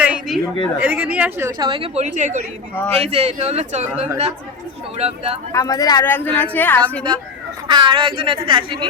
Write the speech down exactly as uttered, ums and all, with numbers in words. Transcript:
এদিকে নিয়ে আসো, সবাইকে পরিচয় করিয়ে দিই। এই যে এটা হলো চন্দন দা, সৌরভ দা, আমাদের আরো একজন আছে, আসেনি। হ্যাঁ, আরো একজন আছে, আসেনি।